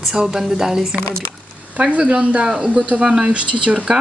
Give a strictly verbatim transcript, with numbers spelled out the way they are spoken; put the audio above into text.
Co będę dalej z nią robiła. Tak wygląda ugotowana już cieciorka.